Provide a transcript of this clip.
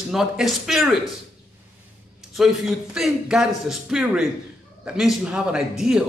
Not a spirit. So if you think God is a spirit, that means you have an idea.